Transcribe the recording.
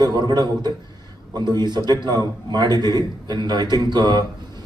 ಹೊರಗಡೆ ಹೋಗದೆ ಒಂದು ಈ ಸಬ್ಜೆಕ್ಟ್ನ ಮಾಡಿದ್ದೀವಿ. And I think.